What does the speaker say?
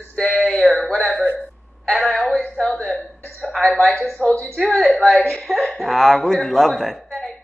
Day or whatever. And I always tell them, I might just hold you to it. Like, I would love that.